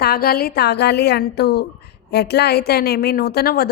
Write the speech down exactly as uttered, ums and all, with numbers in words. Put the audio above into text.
తాగాలి తాగాలి అంటూ ఎట్లా అయితేనేమి నూతన వధు.